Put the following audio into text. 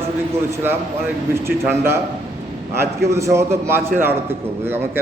Shooting করেছিলাম, অনেক বৃষ্টি, ঠান্ডা। আজকে বোধহয় সম্ভবত মাছের আড়তে করবো। আমার।